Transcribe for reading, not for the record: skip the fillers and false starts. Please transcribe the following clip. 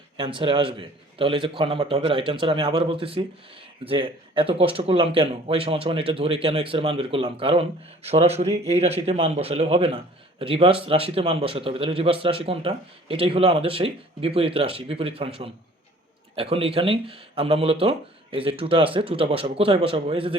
অ্যান্সারে আসবে। তাহলে এই যে খ নাম্বারটা হবে রাইট অ্যান্সার। আমি আবার বলতেছি যে এত কষ্ট করলাম কেন, ওয়াই সমান সমান এটা ধরে কেন এক্সের মান বের করলাম? কারণ সরাসরি এই রাশিতে মান বসালেও হবে না, রিভার্স রাশিতে মান বসাতে হবে। তাহলে রিভার্স রাশি কোনটা? এটাই হলো আমাদের সেই বিপরীত রাশি, বিপরীত ফাংশন। এখন এখানেই আমরা মূলত এই যে টুটা আছে, টুটা বসাবো। কোথায় বসাবো? এই যে।